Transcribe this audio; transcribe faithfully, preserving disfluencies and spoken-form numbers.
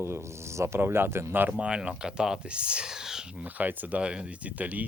Заправляти нормально, кататись. Нехай це навіть італійці.